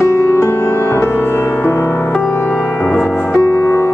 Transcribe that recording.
(no speech)